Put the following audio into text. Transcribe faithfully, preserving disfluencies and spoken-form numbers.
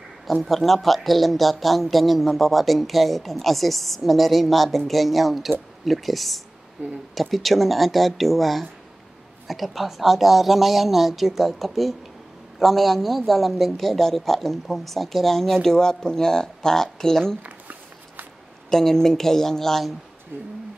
Dan pernah Pak Tilem datang dengan membawa bingkai dan Aziz menerima bingkainya untuk lukis. Hmm. Tapi cuma ada dua. Ada pas, ada Ramayana juga, tapi Ramayana dalam bingkai dari Pak Lempung. Saya kira hanya dua punya Pak Tilem dengan bingkai yang lain. Hmm.